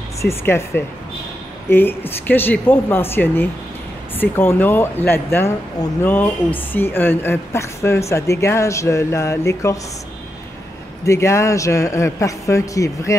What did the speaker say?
C'est ce qu'elle fait. Et ce que j'ai pas mentionné, c'est qu'on a là-dedans, on a aussi un parfum, ça dégage l'écorce, dégage un parfum qui est vraiment